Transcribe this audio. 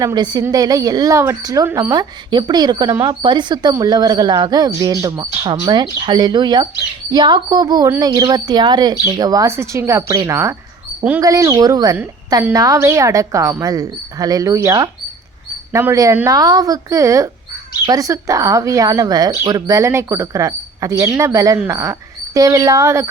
நம்முடைய சிந்தையில் எல்லாவற்றிலும் நம்ம எப்படி இருக்கணுமா? பரிசுத்தம் உள்ளவர்களாக வேண்டுமா. ஆமென், ஹல்லேலூயா. யாக்கோபு 1:26 நீங்கள் வாசிச்சிங்க அப்படின்னா, உங்களில் ஒருவன் தன் நாவை அடக்காமல். ஹல்லேலூயா. நம்மளுடைய நாவுக்கு பரிசுத்த ஆவியானவர் ஒரு பலனை கொடுக்கிறார். அது என்ன பலன்னா, தேவையில்லாத